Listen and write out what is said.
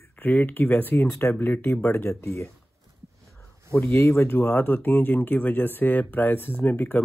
Rate की वैसी instability बढ़ जाती है। और यही वजूहात होती हैं जिनकी वजह से प्राइसेस में भी कमी।